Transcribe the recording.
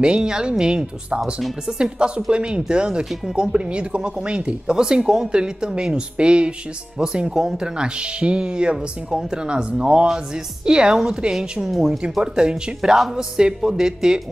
Em alimentos, tá? Você não precisa sempre estar suplementando aqui com comprimido, como eu comentei. Então você encontra ele também nos peixes, você encontra na chia, você encontra nas nozes, e é um nutriente muito importante para você poder ter